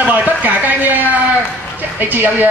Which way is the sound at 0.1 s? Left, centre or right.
Right.